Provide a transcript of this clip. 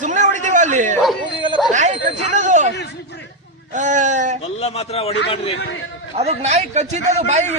ಸುಮ್ನೆ ಹೊಡಿತೀವ ಅಲ್ಲಿ ನಾಯಿ ಕಚ್ಚಿದ್ದದು. ಕಲ್ಲ ಮಾತ್ರ ಹೊಡಿಬ್ಯಾಡ್ರಿ. ಅದಕ್ ನಾಯಿ ಕಚ್ಚಿದ್ದದು ಬಾಯಿಗೆ.